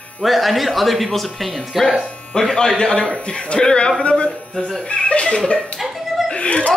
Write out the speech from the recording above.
Wait, I need other people's opinions, guys. Look, oh, yeah, other, turn around for them. Does it? I think it looks good.